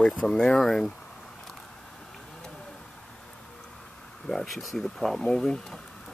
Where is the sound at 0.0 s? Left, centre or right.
Centre.